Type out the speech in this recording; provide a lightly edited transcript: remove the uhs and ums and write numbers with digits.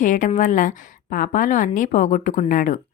చేయటం వల్ల పాపాలు అన్నీ పోగొట్టుకున్నాడు.